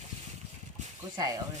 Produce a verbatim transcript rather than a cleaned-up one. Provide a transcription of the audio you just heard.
กูใส่เอาเลย.